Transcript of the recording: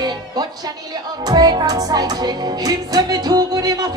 But Chanel, you upgrade from side chick. Him say me too good, him a.